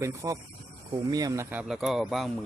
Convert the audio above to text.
เป็นครอบโครเมียมนะครับ แล้วก็เบ้ามือ